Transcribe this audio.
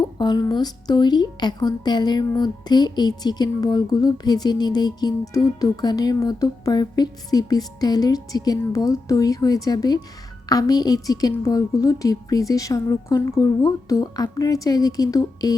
Almost তৈরি। এখন তেলের মধ্যে এই চিকেন বলগুলো ভেজে নিলেই কিন্তু দোকানের মতো পারফেক্ট সিপি স্টাইলের চিকেন বল তৈরি হয়ে যাবে। আমি এই চিকেন বলগুলো ডিপ ফ্রিজে সংরক্ষণ করব। তো আপনারা চাইলে কিন্তু এই